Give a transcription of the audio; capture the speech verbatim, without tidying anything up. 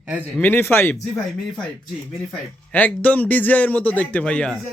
এই যে। Mini five. জি ভাই, মিনি ফাইভ, জি, মিনি ফাইভ। একদম ডিজিআই এর মতো দেখতে ভাইয়া।